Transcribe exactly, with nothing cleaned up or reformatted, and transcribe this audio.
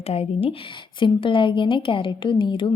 ಇದ್ದೀನಿ. ಸಿಂಪಲಾಗೇ ಕ್ಯಾರೆಟು, ನೀರು.